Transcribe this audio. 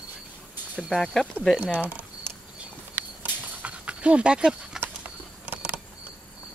To back up a bit now. Come on, back up.